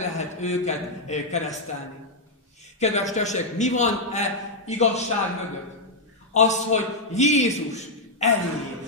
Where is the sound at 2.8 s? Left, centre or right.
Centre.